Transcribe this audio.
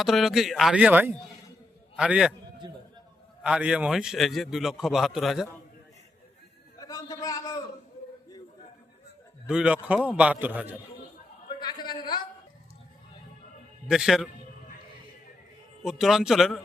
মাত্র হলো কি আরিয়া ভাই? আরিয়া, আরিয়া মহিষ, এই যে 2,72,000, 2,72,000। দেশের উত্তরাঞ্চলের।